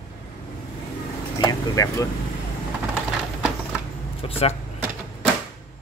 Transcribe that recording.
Nhé, cực đẹp luôn. Xuất sắc.